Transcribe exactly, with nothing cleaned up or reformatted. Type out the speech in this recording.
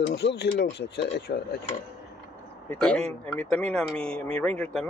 Nosotros sí le hemos hecho, hecho, hecho. Y también, en mi, también a mi, a mi Ranger también.